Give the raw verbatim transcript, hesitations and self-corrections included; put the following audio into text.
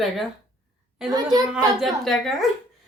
টাকা, এই দেখো, হাজার টাকা।